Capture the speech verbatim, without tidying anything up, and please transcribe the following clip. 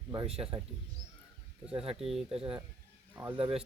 भविष्यासाठी. त्याच्यासाठी त्याच्या all the best.